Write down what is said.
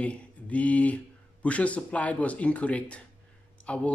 The bushes supplied was incorrect. I will